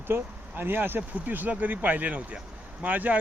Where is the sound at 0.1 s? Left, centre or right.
Right.